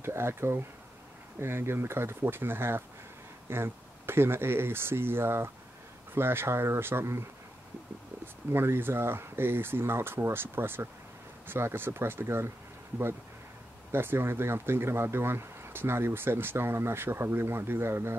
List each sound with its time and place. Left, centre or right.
0.0 s speech: right
8.5 s speech: right
13.9 s speech: right